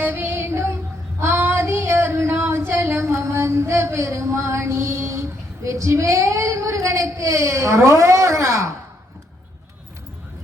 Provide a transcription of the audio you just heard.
வேண்டும் ஆதி அருணாச்சலம் அமர்ந்த பெருமானி. வெற்றிவேல் முருகனுக்கு அரோகரா.